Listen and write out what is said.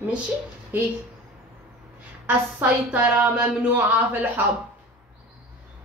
ماشي؟ هي السيطرة ممنوعة في الحب.